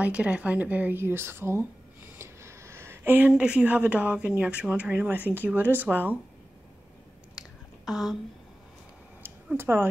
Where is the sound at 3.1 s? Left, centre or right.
Centre.